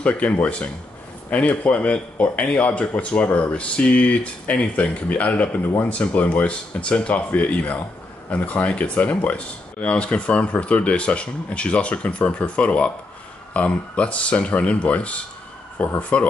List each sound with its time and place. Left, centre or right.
0.0 s speech: left